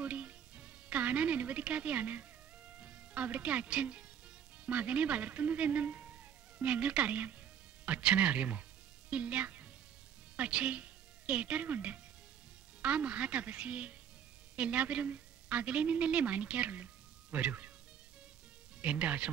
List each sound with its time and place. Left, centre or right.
0.0 s music: centre
4.6 s a man's voice: centre
16.8 s music: right
18.8 s a man's voice: centre